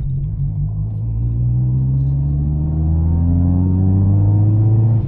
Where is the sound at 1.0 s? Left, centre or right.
Centre.